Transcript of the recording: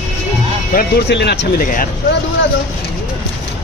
थोड़ा दूर से लेना अच्छा मिलेगा यार। थोड़ा दूर आ जाओ।